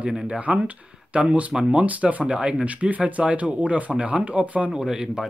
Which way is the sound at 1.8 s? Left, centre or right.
Right.